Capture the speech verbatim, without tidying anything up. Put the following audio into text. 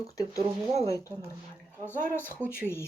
Продукти торгувала, і то нормально. А зараз хочу їсти.